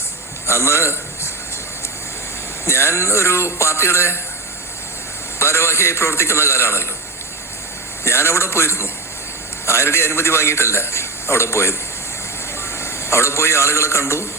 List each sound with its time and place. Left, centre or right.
0.4 s a man's voice: left
2.6 s a man's voice: left
5.4 s a man's voice: left
8.0 s a man's voice: left